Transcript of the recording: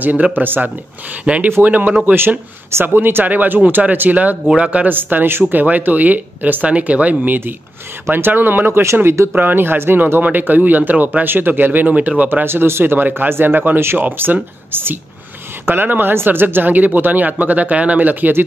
રાજેન્દ્ર પ્રસાદને. 94 નંબરનો ક્વેશ્ચન, સપૂતની ચારે બાજુ ઊંચા રચેલા ગોળાકાર રસ્તાને શું કહેવાય? તો એ રસ્તાને કહેવાય મેધી. 95 નંબરનો ક્વેશ્ચન, વિદ્યુત પ્રવાહની હાજરી નોંધવા માટે કયું યંત્ર વપરાશે? તો ગેલ્વેનોમીટર વપરાશે દોસ્તો, એ તમારે ખાસ ધ્યાન રાખવાનું છે, ઓપ્શન સી. કલાના મહાન સર્જક જહાંગીરે પોતાની આત્મકથા કયા નામે લખી હતી?